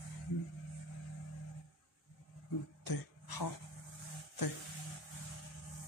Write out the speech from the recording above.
嗯，嗯，对，好，对。